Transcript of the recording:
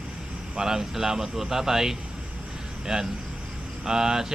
Maraming salamat po, tatay. Ayan.